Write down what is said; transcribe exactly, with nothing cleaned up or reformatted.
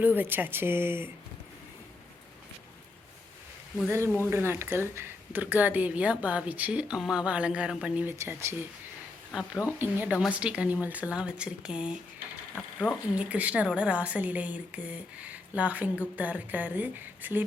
வச்சாச்சு. முதல் மூன்று நாட்கள் துர்காதேவியாக பாவிச்சு அம்மாவை அலங்காரம் பண்ணி வச்சாச்சு. அப்புறம் இங்கே டொமஸ்டிக் அனிமல்ஸ் எல்லாம் வச்சுருக்கேன். அப்புறம் இங்கே கிருஷ்ணரோட ராசலீலை இருக்குது. லாஃபிங் குப்தா இருக்கார். ஸ்லீப்.